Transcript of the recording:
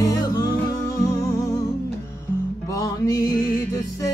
Bonnie de.